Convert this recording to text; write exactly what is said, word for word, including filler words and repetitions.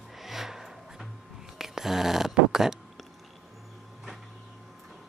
Kita buka.